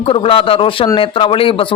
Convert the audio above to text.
ಯುವಕರುಗಳಾದ Roshan ನೇತ್ರಾವಳಿ, Basava.